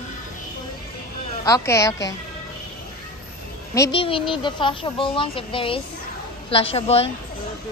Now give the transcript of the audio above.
Okay. Maybe we need the flushable ones if there is flushable.